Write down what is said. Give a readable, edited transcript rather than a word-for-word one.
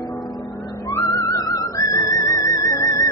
(no speech)